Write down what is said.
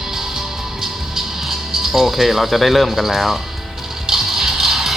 โอเค เราจะได้เริ่มกันแล้ว